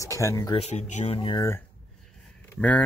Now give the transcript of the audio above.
Ken Griffey Jr. Mariners.